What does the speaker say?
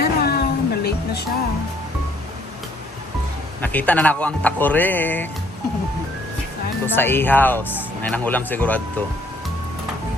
Na-late na siya. Nakita na nako ang takore. So sa E-house. May nangulam siguro adto.